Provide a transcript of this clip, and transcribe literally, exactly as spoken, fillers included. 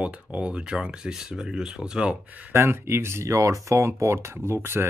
All the junk. This is very useful as well. Then if your phone port looks uh,